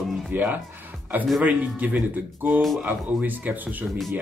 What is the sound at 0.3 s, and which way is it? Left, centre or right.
Speech, right.